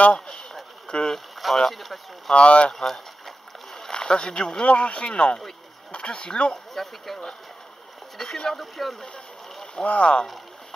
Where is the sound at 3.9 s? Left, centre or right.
Centre.